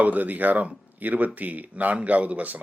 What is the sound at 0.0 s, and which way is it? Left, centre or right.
Speech, right.